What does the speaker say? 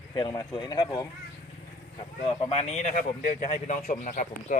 แผ่นออกมาสวยนะครับผม ครับก็ประมาณนี้นะครับผมเดี๋ยวจะให้พี่น้องชมนะครับ ผมก็